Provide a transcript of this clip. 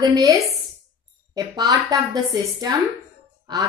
Is a part of the system.